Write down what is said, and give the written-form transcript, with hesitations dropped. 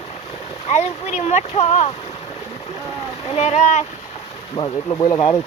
આલુપુરી, મઠો અને રસ. બસ એટલું બોલે સારું.